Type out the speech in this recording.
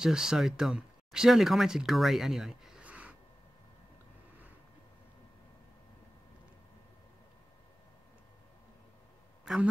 Just so dumb. She only commented great anyway. I'm